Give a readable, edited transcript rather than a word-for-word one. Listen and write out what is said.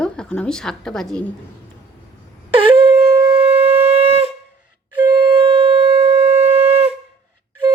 এখন আমি শাকটা বাজিয়ে নিই।